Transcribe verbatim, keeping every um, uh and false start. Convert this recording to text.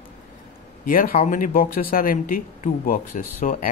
Here how many boxes are empty? Two boxes. So.